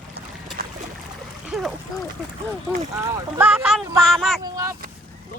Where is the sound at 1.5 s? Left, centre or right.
Centre.